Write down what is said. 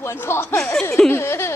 One paw.